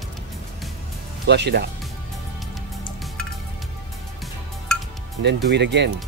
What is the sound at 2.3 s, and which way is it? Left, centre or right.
Music, centre.